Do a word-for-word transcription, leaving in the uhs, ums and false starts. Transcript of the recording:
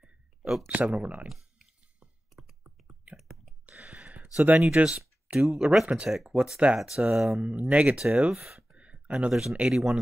Oh, seven over nine. Okay. So then you just do arithmetic. What's that? Um, negative. I know there's an eighty-one.